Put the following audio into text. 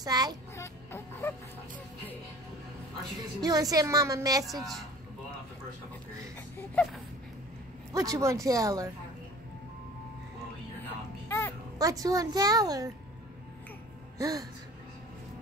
Say? Hey, aren't you guys You want to send Mama a message? We're blowing off the first couple periods. What you want to tell her? Well, you're not me, so. What you want to tell her?